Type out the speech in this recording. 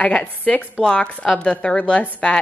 I got 6 blocks of the third less fat.